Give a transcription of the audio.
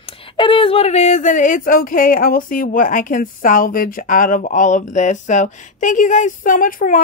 It is what it is, and it's okay. I will see what I can salvage out of all of this. So thank you guys so much for watching.